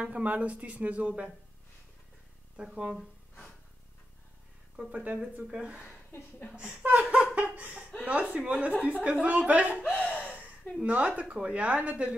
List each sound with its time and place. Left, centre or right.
0.0 s speech: right
2.5 s speech: centre
4.9 s speech: right
5.8 s a woman's voice: left
6.5 s speech: right
7.3 s laughter: right
8.0 s speech: right
9.9 s a sound: left
10.8 s speech: right